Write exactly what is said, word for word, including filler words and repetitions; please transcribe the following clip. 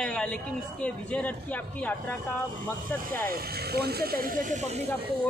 लेकिन उसके विजय रथ की आपकी यात्रा का मकसद क्या है? कौन से तरीके से पब्लिक आपको?